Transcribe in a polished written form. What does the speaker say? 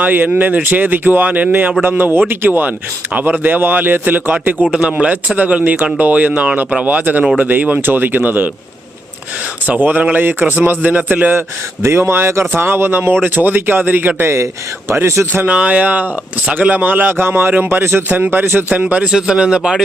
എന്നെ നിഷേധിക്കുവാൻ, എന്നെ അവിടെ നിന്ന് ഓടിക്കുവാൻ അവർ ദേവാലയത്തിൽ കാട്ടിക്കൂട്ടുന്ന മ്ലേച്ഛതകൾ നീ കണ്ടോ എന്നാണ് പ്രവാചകനോട് ദൈവം ചോദിക്കുന്നത്. സഹോദരങ്ങളെ, ഈ ക്രിസ്മസ് ദിനത്തിൽ ദൈവമായ കർത്താവ് നമ്മോട് ചോദിക്കാതിരിക്കട്ടെ, പരിശുദ്ധനായ സകല മാലാഖമാരും പരിശുദ്ധൻ പരിശുദ്ധൻ പരിശുദ്ധൻ എന്ന് പാടി.